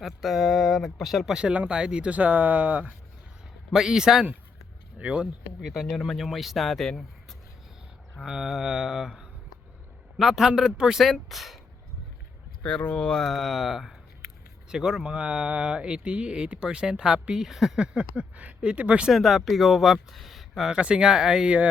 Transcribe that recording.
At nagpasyal-pasyal lang tayo dito sa maisan. Ayun, kita nyo naman yung mais natin. Not 100%, pero siguro mga 80% happy. 80% happy go pa. Kasi nga ay